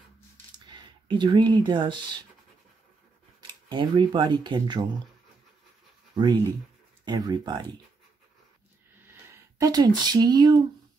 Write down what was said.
It really does. Everybody can draw. Really, everybody. PatternCU.